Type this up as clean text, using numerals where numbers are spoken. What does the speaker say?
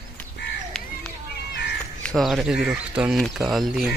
सारे दरख्तों निकाल दिए।